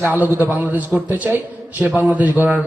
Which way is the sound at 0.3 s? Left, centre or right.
Right.